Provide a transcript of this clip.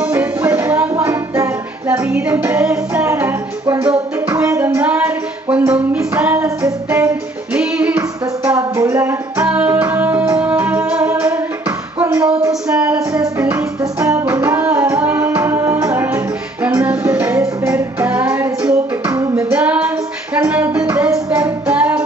Me puedo aguantar, la vida empezará cuando te pueda amar, cuando mis alas estén listas para volar, cuando tus alas estén listas para volar. Ganas de despertar es lo que tú me das, ganas de despertar.